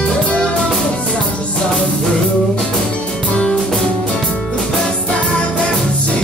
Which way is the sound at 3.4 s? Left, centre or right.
Left.